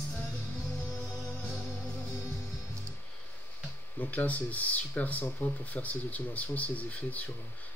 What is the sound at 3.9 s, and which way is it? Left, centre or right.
Speech, left.